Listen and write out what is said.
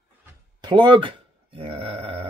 Plug. Yeah.